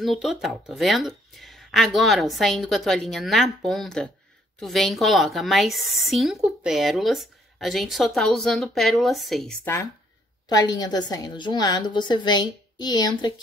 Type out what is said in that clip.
No total, tá vendo? Agora, ó, saindo com a toalhinha na ponta, tu vem e coloca mais 5 pérolas. A gente só tá usando pérola 6, tá? Toalhinha tá saindo de um lado, você vem e entra aqui.